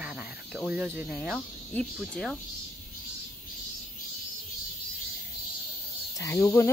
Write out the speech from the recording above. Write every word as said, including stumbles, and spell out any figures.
하나 이렇게 올려주네요. 이쁘지요? 자, 요거는.